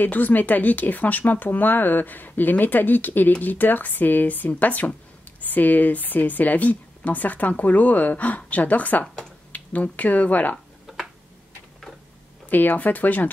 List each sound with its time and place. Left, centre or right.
0.0 s speech: left
9.0 s finger snapping: centre
9.5 s speech: left
10.9 s tick-tock: centre
12.4 s speech: left